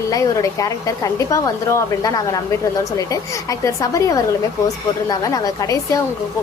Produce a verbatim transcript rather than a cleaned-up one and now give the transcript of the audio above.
இல்லை, இவருடைய கேரக்டர் கண்டிப்பாக வந்துடும் அப்படின்னு தான் நாங்கள் நம்பிட்டு இருந்தோம்னு சொல்லிட்டு ஆக்டர் சபரி அவர்களுமே போஸ்ட் போட்டிருந்தாங்க. நாங்கள் கடைசியாக உங்க.